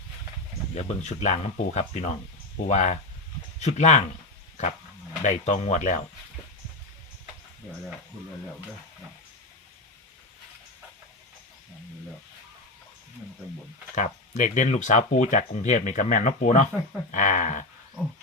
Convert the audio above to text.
เดี๋ยวเบิ่งชุดล่างน้ำปูครับพี่น้องปูว่าชุดล่างครับได้ตองงวดแล้ว เดี๋ยวแล้วคุณแล้วแล้วเด้อครับเดี๋ยวแล้วมันจะบน ครับเด็กเด่นลูกสาวปูจากกรุงเทพนี่ก็แม่นเนาะปูเนาะ